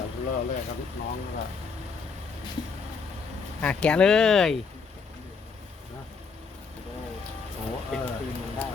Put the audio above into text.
ล่อแรกครับน้องก็ อ่ะแกะเลย นะ โอ้เออ คืนมันได้